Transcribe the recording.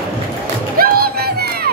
Go over there!